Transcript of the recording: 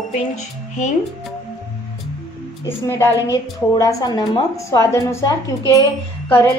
Pinch हींग। इसमें डालेंगे थोड़ा सा नमक स्वाद अनुसार, क्योंकि करेले।